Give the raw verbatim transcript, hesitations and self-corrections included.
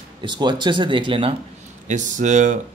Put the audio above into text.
इसको अच्छे से देख लेना, इस।